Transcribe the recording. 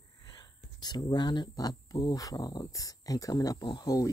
Surrounded by bullfrogs and coming up on holy.